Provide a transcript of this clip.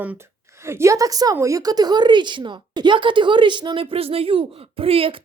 Я так само, я категорично не признаю проєкт.